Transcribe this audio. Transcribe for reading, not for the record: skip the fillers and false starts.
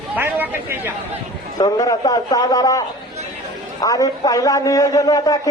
बाहेर वाकायचं. सुंदर असा साज आला आणि पहिला नियोजन आता.